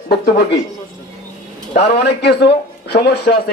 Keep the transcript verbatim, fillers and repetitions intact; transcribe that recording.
বক্তব্য কি? তার অনেক কিছু সমস্যা আছে।